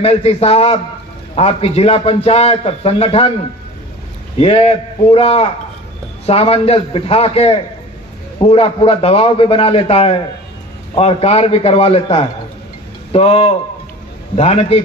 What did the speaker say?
MLC साहब, आपकी जिला पंचायत और संगठन, ये पूरा सामंजस्य बिठा के पूरा पूरा दबाव भी बना लेता है और कार्य भी करवा लेता है। तो धन की।